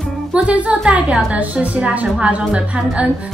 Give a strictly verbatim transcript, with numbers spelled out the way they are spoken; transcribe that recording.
摩羯座代表的是希腊神话中的潘恩。